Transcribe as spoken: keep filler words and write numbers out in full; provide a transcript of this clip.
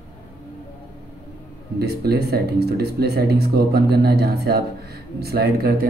Display settings, तो display settings को open करना है, जहाँ से आप स्लाइड करते हैं।